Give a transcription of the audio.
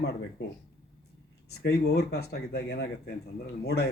ಮಾಡಬೇಕು? Sky over cost ಆಗಿದ್ದಾಗ ಏನಾಗುತ್ತೆ ಅಂತಂದರೆ ಅಲ್ಲಿ ಮೋಡ.